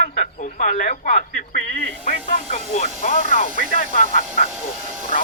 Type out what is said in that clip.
างตัดผมมาแล้วกว่า 10 ปี ไม่ต้องกังวล เพราะเราไม่ได้มาหัดตัดผมเรา